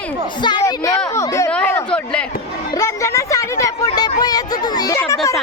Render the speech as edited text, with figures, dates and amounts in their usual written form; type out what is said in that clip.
Sari depot. जोडले. Ranjana sari depot, depot याचं तुम्ही. शब्द सांग.